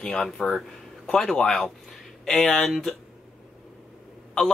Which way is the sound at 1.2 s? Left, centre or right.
Centre.